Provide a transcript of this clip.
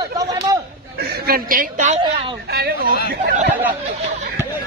Mình chén tới không?